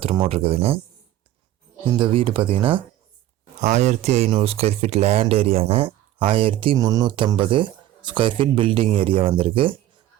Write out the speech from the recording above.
பாத்ரூமோடு இருக்குதுங்க. இந்த வீடு பார்த்திங்கன்னா 1500 square feet land ஏரியாங்க. 1350 square feet building area வந்திருக்கு.